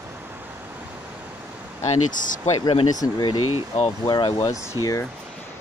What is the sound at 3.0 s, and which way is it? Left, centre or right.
Speech, left.